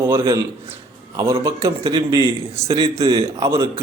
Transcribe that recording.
அவர்கள் அவர் பக்கம் திரும்பி சிரித்து அவருக்கு